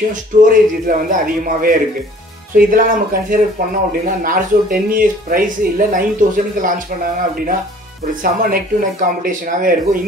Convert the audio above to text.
Storage இதில் வந்து அதிகமாகவே இருக்குது. ஸோ இதெல்லாம் நம்ம கன்சிடர் பண்ணோம் அப்படின்னா Narzo 10S price இல்லை 9000க்கு லான்ச் பண்ணாங்க அப்படின்னா ஒரு செம neck to neck காம்படிஷனாகவே இருக்கும்.